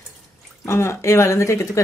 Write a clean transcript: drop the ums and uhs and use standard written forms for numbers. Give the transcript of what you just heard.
මම ඒ වළඳට එකතු